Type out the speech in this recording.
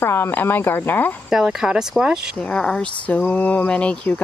From MIgardener. Delicata squash. There are so many